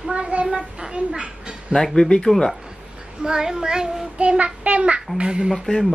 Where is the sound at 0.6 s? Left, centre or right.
Centre.